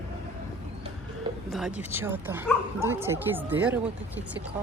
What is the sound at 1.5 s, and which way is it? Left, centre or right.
Speech, centre.